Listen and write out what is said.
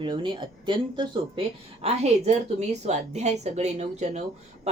मिळवणे अत्यंत सोपे आहे, जर तुम्ही स्वाध्याय सगळे 9च्या 9.